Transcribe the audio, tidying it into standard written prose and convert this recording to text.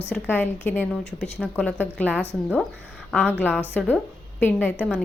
ఉసిరికాయలకి నేను చూపించిన కొలత గ్లాస్ ఉందో ఆ గ్లాసుడు పిండి అయితే మనకి.